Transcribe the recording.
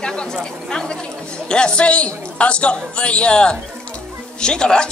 Yeah, Fee has got the... She got